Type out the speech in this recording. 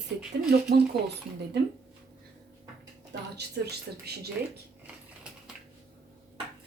Hissettim. Lokmalık olsun dedim. Daha çıtır çıtır pişecek.